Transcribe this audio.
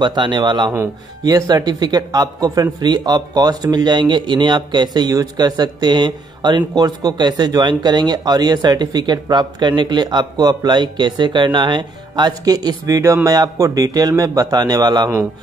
बताने वाला हूं। ये सर्टिफिकेट आपको friend free of cost मिल जाएंगे। इन्हें आप कैसे यूज कर सकते हैं और इन कोर्स को कैसे ज्वाइन करेंगे और ये सर्टिफिकेट प्राप्त करने के लिए आपको अप्लाई कैसे करना है, आज के इस वीडियो में मैं आपको डिटेल में बताने वाला हूं।